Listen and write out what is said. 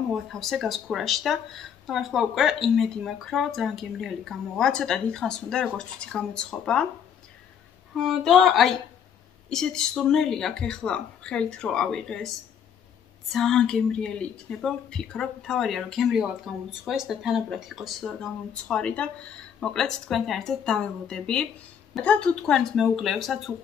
მოვათავსე გაზქურაში და ახლა უკვე იმედი მაქვს, რომ ძალიან გემრიელი გამოვა. ცოტა დიდხანს უნდა, როგორც ვიცი, გამოცხობა. და აი ისეთი სურნელი აქვს ახლა ხელით რო ავიღე ეს. ძალიან გემრიელი იქნება, ვფიქრობ, მთავარია რომ გემრიელად გამომცხვეს და თანაბრად იყოს გამომცხვარი და მოკლედ თქვენთან ერთად დაველოდები. და თუ თქვენს მეუღლეებსაც.